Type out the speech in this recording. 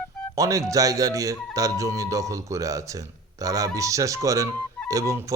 অনেক জায়গা নিয়ে তার জমি দখল করে আছেন। তারা বিশ্বাস করেন এবং।